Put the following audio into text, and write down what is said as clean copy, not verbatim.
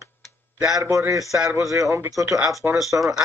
درباره سربازای آمریکا تو افغانستان و.